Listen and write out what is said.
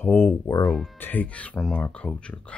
Whole world takes from our culture,